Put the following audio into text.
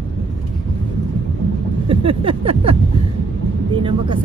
Hindi na.